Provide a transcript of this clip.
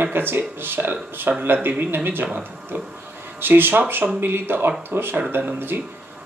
কাছে সরলা দেবীর নামে জমা থাকতো। সেই সব সম্মিলিত অর্থ সারদানন্দজি